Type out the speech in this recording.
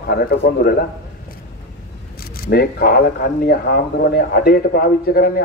කනට කොඳුරලා මේ කාලකන්ණිය හාමුදුරනේ අඩේට පාවිච්චි කරන්නේ.